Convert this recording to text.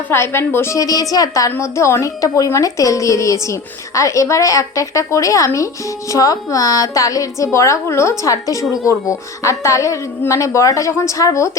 Fry pan বসিয়ে দিয়েছি আর তার মধ্যে অনেকটা পরিমাণে তেল দিয়ে দিয়েছি। আর এবারে একটা একটা করে আমি সব তালের যে বড়াগুলো ছাড়তে শুরু করব। আর তালের মানে বড়াটা যখন ছাড়বো।